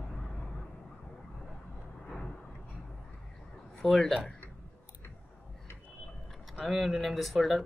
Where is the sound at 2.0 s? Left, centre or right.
Centre.